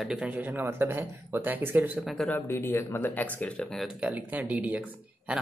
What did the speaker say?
Differentiation का मतलब है होता है किसके रिस्पेक्ट में करो आप, D D x, मतलब एक्स के रिस्पेक्ट में करो, तो क्या लिखते हैं D D x, है ना।